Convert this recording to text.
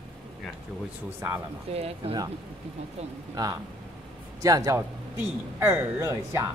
你看就会出痧了嘛。对啊，有没有？啊，这样叫第二热下。